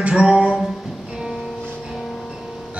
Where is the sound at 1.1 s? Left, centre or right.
Centre.